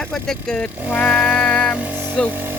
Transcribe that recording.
ก็จะเกิดความสุข